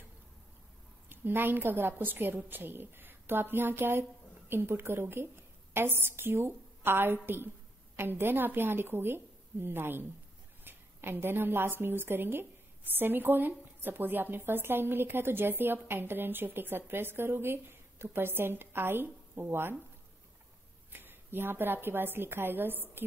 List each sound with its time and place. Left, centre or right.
1.0 s a woman's voice: right
20.9 s a woman's voice: right